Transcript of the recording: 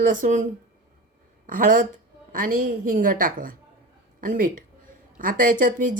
लसूण, हळद आणि हिंग टाकला आणि मीठ. आता याच्यात मी.